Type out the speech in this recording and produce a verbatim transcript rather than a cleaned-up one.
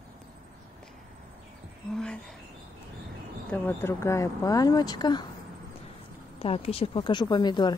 Вот. Это вот другая пальмочка. Так, я сейчас покажу помидор.